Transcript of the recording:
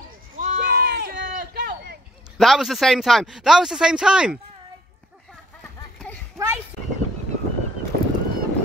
1, 2, go! That was the same time. That was the same time. Right.